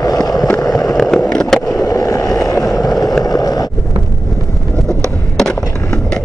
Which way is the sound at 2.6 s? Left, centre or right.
Left.